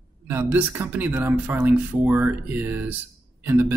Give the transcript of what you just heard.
Now, this company that I'm filing for is in the